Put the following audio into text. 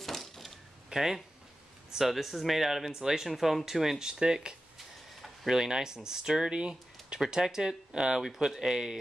Okay, so this is made out of insulation foam, 2-inch thick, really nice and sturdy. To protect it, we put a